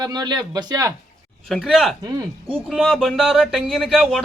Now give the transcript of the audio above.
ನೋಡ್ಲಿ ಬಸ್ಯಾ. ಶಂಕ್ರಿಯ. ಕುಂಕುಮ, ಭಂಡಾರ, ತೆಂಗಿನಕಾಯಿ.